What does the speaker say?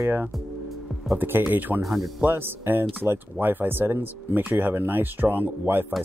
Of the KH100 Plus and select Wi-Fi settings. Make sure you have a nice strong Wi-Fi